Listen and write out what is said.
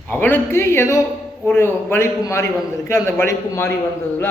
அவனுக்கு ஏதோ ஒரு வலிப்பு மாதிரி வந்திருக்கு. அந்த வலிப்பு மாதிரி வந்ததில்.